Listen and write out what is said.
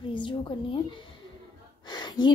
Crease draw करनी है। ये।